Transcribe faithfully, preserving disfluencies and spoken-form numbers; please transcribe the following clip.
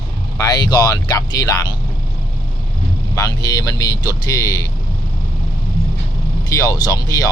ไปก่อนกลับที่หลัง บางทีมันมีจุดที่ เที่ยวสองเที่ยว